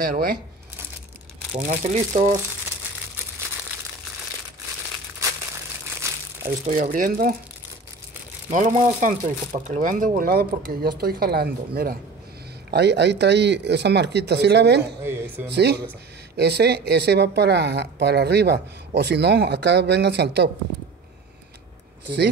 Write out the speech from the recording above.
¿Eh? Pónganse listos. Ahí estoy abriendo. No lo muevas tanto, hijo, para que lo vean de volado, porque yo estoy jalando. Mira. Ahí trae esa marquita. ¿Sí la ven? Ahí se ve ¿Sí? Ese va para arriba. O si no, acá vénganse al top. ¿Sí?